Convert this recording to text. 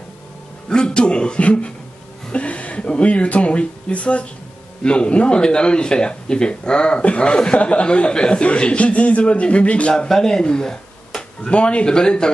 Le thon. Oui, le thon, oui. Le phoque. Non, le phoque est un mammifère. Il fait un, c'est un mammifère, c'est logique. J'utilise le du public. La baleine. Bon, allez. La baleine est un